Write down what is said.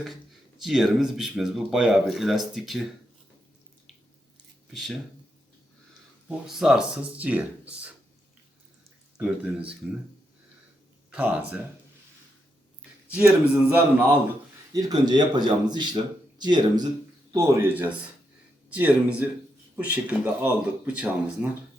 Ciğerimiz pişmez. Bu bayağı bir elastiki bir şey. Bu zarsız ciğerimiz. Gördüğünüz gibi taze. Ciğerimizin zarını aldık. İlk önce yapacağımız işlem ciğerimizi doğrayacağız. Ciğerimizi bu şekilde aldık bıçağımızla.